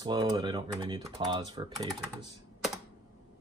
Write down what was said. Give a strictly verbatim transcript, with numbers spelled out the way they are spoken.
Slow that I don't really need to pause for pages.